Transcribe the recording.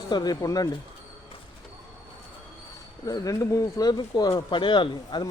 రేపు ఉండండి. 2-3 ఫ్లోర్లు పడేయాలి అది.